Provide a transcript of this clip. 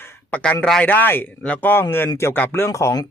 ประกันรายได้ แล้วก็เงินเกี่ยวกับเรื่องของ